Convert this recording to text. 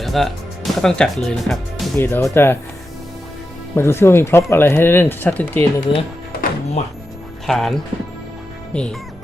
แล้วก็ต้องจัดเลยนะครับโอเคเดี๋ยวจะ มาดูซิว่ามี prop อะไรให้เล่นชัดเจนเลยนะ มาฐาน นี่